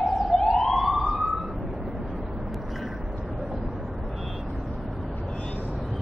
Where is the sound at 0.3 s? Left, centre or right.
Centre.